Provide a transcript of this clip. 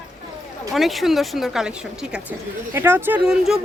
অনেক সুন্দর সুন্দর কালেকশন, ঠিক আছে। এটা হচ্ছে রুনজু।